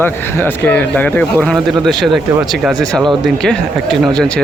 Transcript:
আজকে ঢাকা থেকে বোরহানউদ্দিন উদ্দেশ্যে দেখতে পাচ্ছি গাজী সালাউদ্দিনকে একটি নৌযান ছেড়ে।